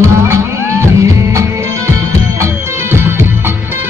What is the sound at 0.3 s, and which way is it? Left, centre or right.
Music, right.